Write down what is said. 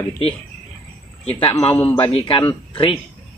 Kita mau membagikan trik.